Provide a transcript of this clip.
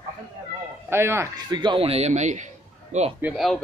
Hey Max, we got one here, mate. Look, we have Elvis.